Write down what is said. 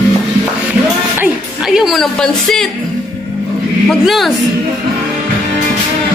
Ay, ayaw mo ng pansit! Magnus!